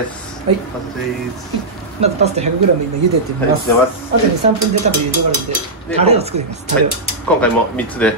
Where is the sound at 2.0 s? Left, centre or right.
Centre.